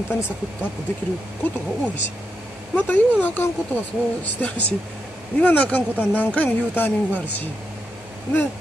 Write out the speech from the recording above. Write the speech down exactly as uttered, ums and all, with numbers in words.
単にサクッとアップできることが多いし、また言わなあかんことはそうしてるし、言わなあかんことは何回も言うタイミングがあるし、で。